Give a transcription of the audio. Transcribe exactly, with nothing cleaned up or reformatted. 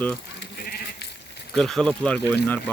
Qırxılıblar qoyunlar.